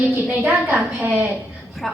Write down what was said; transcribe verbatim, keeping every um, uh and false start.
กิจในด้านการแพทย์ พระ